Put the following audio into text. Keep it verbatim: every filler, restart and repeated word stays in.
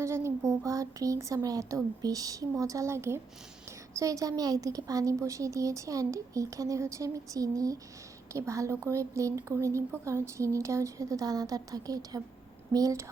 জানি বোবা ড্রিঙ্কস আমার এত বেশি মজা লাগে। সো এই যে আমি একদিকে পানি বসিয়ে দিয়েছি অ্যান্ড এইখানে হচ্ছে আমি চিনিকে ভালো করে ব্লেন্ড করে নিব, কারণ চিনিটাও যেহেতু দানাদার থাকে, এটা মেল্ট।